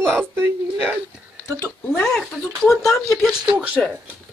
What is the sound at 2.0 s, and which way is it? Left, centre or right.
Speech, centre.